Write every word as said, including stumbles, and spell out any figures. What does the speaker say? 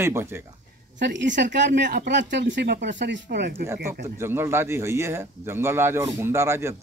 नहीं बचेगा। सर, इस सरकार में अपराध चरम सीमा पर, सर इस पर क्या तो, तो जंगल राज ही है, है जंगल राज और गुंडा राज।